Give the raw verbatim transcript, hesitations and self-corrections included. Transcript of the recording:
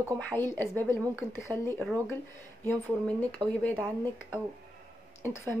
لكم حقيقي الأسباب اللي ممكن تخلي الراجل ينفر منك أو يبعد عنك، أو انتوا فاهمين.